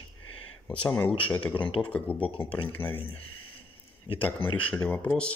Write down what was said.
Вот самое лучшее — это грунтовка глубокого проникновения. Итак, мы решили вопрос.